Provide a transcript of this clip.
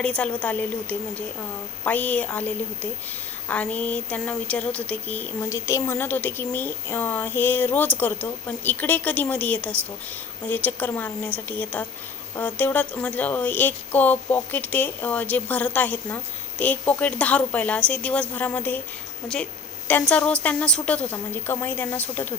गाडी चालवत आलेले होते, म्हणजे पायी आलेले होते आणि त्यांना विचारत होते की, म्हणजे ते म्हणत होते की मी हे रोज करतो, पण इकडे कधीमधी येत असतो, म्हणजे चक्कर मारण्यासाठी येतात. तेवढाच मतलब एक पॉकेट ते जे भरत आहेत ना, ते एक पॉकेट 10 रुपयाला असे दिवसभरामध्ये म्हणजे त्यांचा रोज त्यांना सुटत होता, म्हणजे कमाई त्यांना सुटत होती.